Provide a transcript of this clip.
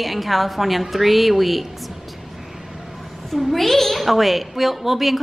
In California in 3 weeks. 3? Oh wait, we'll be in